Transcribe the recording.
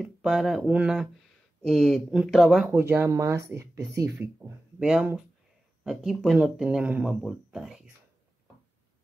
Para un trabajo ya más específico. Veamos, aquí pues no tenemos más voltajes.